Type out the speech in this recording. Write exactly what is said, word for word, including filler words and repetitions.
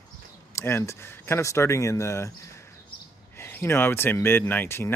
And kind of starting in the, you know, I would say mid nineteen